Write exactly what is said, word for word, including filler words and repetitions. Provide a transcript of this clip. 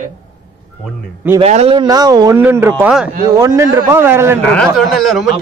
ஒன்னு. நீ விரலுன்னா ஒண்ணுன்னு இருப்பான், நீ ஒண்ணுன்னு இருப்பான், விரலுன்னு இருப்பான். நான் சொன்னேன்ல ரொம்ப.